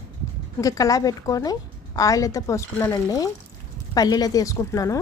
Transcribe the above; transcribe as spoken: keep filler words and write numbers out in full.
ఇంకా కళాయి పెట్టుకొని ఆయిల్ అయితే పోసుకున్నానండి. పల్లీలు అయితే వేసుకుంటున్నాను.